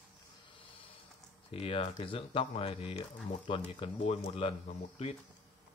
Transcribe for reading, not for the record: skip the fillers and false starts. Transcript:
Thì cái dưỡng tóc này thì một tuần chỉ cần bôi một lần và một tuyết.